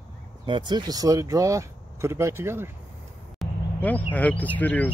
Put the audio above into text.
That's it, just let it dry, put it back together. Well, I hope this video was